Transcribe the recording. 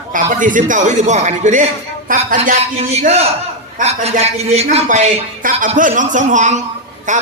ครับวันที่19ที่สิพ่อกันอีกอยู่ดิครับคันอยากกินอีกเด้อครับคันอยากกินอีกนั่งไปครับอำเภอหนองสองห้องครับ